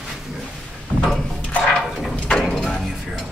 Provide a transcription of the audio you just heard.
So it doesn't get tangled on you if you're